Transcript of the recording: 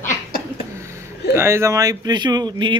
Guys हमारी प्रिशु नींद।